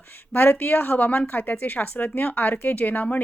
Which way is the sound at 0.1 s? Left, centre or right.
Left.